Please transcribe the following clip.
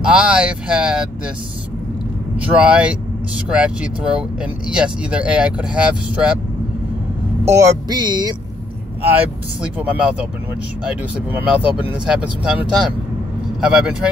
I've had this dry, scratchy throat, and yes, either A, I could have strep, or B, I sleep with my mouth open, which I do sleep with my mouth open, and this happens from time to time. Have I been training?